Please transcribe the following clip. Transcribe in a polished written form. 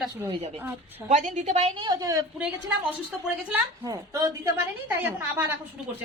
শুরু হয়ে যাবে। আচ্ছা। কয়দিন দিতে পারিনি, ওই যে পুড়ে গেছিলাম, অসুস্থ পড়ে গেছিলাম, তো দিতে পারিনি, তাই এখন আবার এখন শুরু করছি।